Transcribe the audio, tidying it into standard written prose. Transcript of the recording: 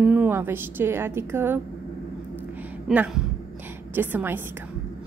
Nu aveți ce, adică, na, ce să mai zic.